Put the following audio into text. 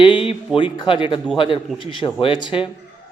এই পরীক্ষা যেটা 2025-এ হয়েছে।